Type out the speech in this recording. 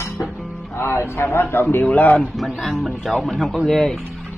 Rồi sau đó trộn đều lên, mình ăn mình trộn mình không có ghê.